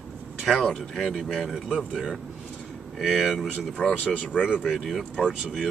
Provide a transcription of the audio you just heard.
Talented handyman had lived there and was in the process of renovating it. Parts of the